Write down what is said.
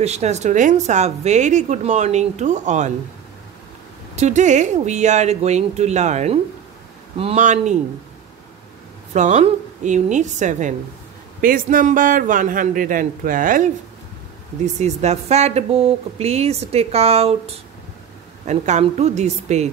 Krishna students, a very good morning to all. Today we are going to learn money from Unit 7, page number 112. This is the fat book. Please take out and come to this page.